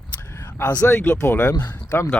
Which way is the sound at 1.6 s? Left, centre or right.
Left.